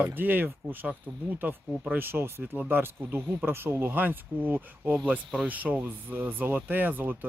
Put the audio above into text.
Авдіївку, шахту Бутовку, пройшов Світлодарську дугу, пройшов Луганську область, пройшов Золоте.